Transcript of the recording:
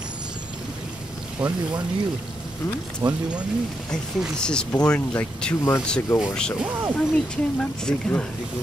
Only 1 year. Hmm? Only 1 year. I think this is born like 2 months ago or so. Wow. Only 2 months ago.